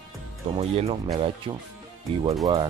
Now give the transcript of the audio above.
Tomo hielo, me agacho y vuelvo a